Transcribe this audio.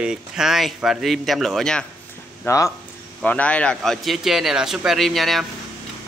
2 và rim tem lửa nha. Đó. Còn đây là ở phía trên này là Super Rim nha anh em.